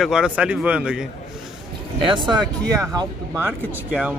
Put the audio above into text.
Agora salivando aqui. Essa aqui é a Hauptmarkt, que é